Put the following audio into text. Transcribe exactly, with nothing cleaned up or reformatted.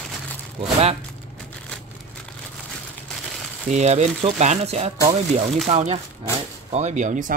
của các bác. Thì bên shop bán nó sẽ có cái biểu như sau nhá. Đấy, có cái biểu như sau.